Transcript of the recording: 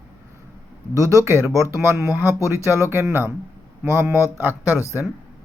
দুদকের বর্তমান মহাপরিচালকের নাম মোহাম্মদ আখতার হোসেন।